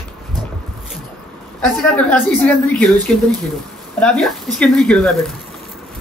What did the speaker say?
ऐसे ना करो, ऐसे इसके अंदर ही खेलो, इसके अंदर ही खेलो अनाबिया, इसके अंदर ही खेलो मेरा बेटा।